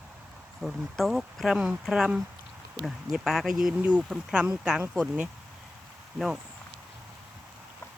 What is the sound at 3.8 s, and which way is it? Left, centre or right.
Speech, centre.